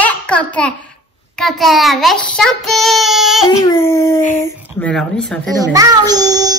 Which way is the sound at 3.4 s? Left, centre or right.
Centre.